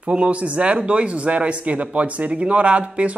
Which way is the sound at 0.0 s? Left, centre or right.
Right.